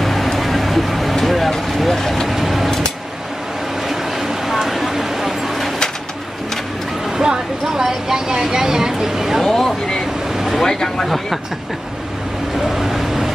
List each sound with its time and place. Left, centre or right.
0.0 s vehicle: centre
3.9 s vehicle: centre
7.2 s vehicle: centre
9.4 s a sound: centre
10.3 s vehicle: centre
10.6 s a sound: centre
12.5 s vehicle: centre